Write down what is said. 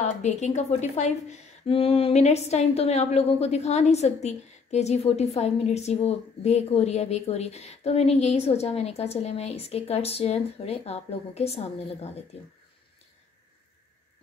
Baking का 45 minutes time तो मैं आप लोगों को दिखा नहीं सकती कि जी 45 मिनट्स जी वो बेक हो रही है, बेक हो रही है। तो मैंने यही सोचा, मैंने कहा चले मैं इसके कट्स जो हैं थोड़े आप लोगों के सामने लगा लेती हूँ।